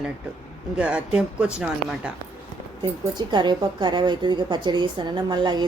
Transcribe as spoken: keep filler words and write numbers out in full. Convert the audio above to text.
అన్నట్టు ఇంకా తెంపుకొచ్చినాం అనమాట. తెంపుకొచ్చి కరివేపాకు ఖరాబ్ అవుతుంది, ఇక పచ్చడి చేస్తానన్న మళ్ళీ.